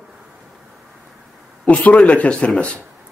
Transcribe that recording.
Usturayla kestirmesi.